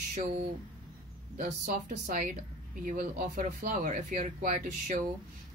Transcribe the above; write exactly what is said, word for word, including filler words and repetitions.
Show the softer side, you will offer a flower. If you're required to show